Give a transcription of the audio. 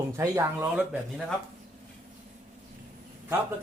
ผมใช้ยางล้อรถแบบนี้นะครับ ครับ.